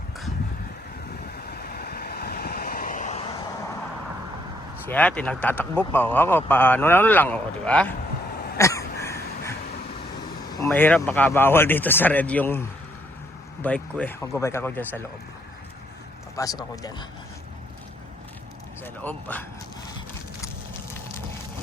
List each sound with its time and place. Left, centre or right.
1.5 s vehicle: left
4.9 s speech: centre
8.5 s a sound: centre
10.5 s speech: centre
16.3 s speech: centre
18.8 s speech: centre